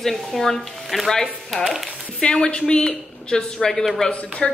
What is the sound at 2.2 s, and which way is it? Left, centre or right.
Speech, left.